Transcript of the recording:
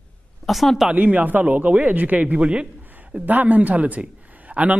Asan talim yafta log, we educate people, yeah? That mentality. And